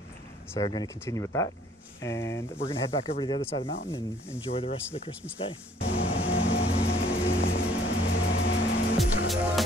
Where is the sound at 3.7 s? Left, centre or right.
Left.